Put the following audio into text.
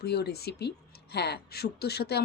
প্রিয় রেসিপি। হ্যাঁ, শুক্তোর সাথে।